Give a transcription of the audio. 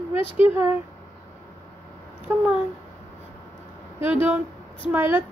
Rescue her. Come on. You don't smile at